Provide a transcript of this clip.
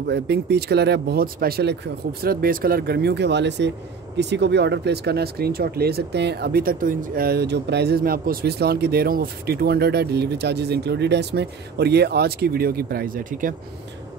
Pink peach colour है, बहुत special एक खूबसूरत बेस कलर गर्मियों के हवाले से। किसी को भी ऑर्डर प्लेस करना है स्क्रीनशॉट ले सकते हैं। अभी तक तो जो प्राइजेज़ मैं आपको स्विस लॉन की दे रहा हूँ वो 5200 है, delivery charges included है इसमें, और ये आज की वीडियो की प्राइस है, ठीक है।